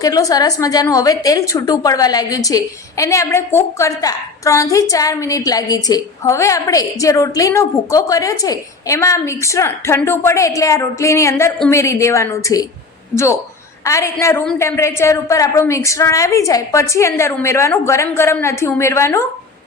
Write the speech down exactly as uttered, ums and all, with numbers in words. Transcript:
કેટલું સરસ મજાનું હવે તેલ છૂટું પડવા લાગ્યું છે. એને આપણે કૂક કરતા ત્રણથી ચાર મિનિટ લાગી છે. હવે આપણે જે રોટલીનો ભૂકો કર્યો છે, એમાં આ મિશ્રણ ઠંડુ પડે એટલે આ રોટલીની અંદર ઉમેરી દેવાનું છે. જો, આ રીતના રૂમ ટેમ્પરેચર ઉપર આપણું મિશ્રણ આવી જાય પછી અંદર ઉમેરવાનું, ગરમ ગરમ નથી ઉમેરવાનું.